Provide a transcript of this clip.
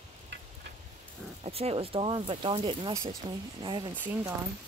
I'd say it was Dawn, but Dawn didn't message me, and I haven't seen Dawn.